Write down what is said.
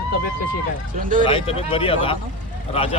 तब्येत कशी आहे काय? राई तब्येत बरी आहे आता. राजा.